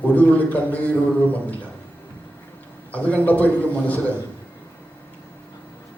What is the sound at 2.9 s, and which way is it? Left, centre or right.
A man's voice, centre.